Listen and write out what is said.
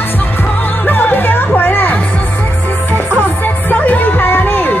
拢无去给我回咧。哦，终于离开啊你。